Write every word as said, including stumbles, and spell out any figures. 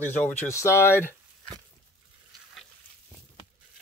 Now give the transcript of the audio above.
These over to the side.